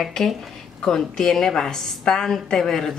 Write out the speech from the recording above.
Que contiene bastante verdura.